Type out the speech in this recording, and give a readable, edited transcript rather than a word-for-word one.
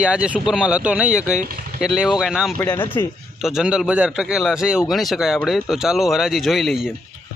આજે સુપરમાલ હતો નહીં એ કંઈ, એટલે એવો કાંઈ નામ પડ્યા નથી. તો જનરલ બજાર ટકેલા છે એવું ગણી શકાય આપણે. તો ચાલો હરાજી જોઈ લઈએ.